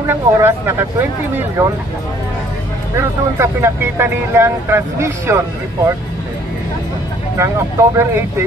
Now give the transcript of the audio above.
Unang oras, naka 20 million, pero doon sa pinakita nilang transmission report ng October 18,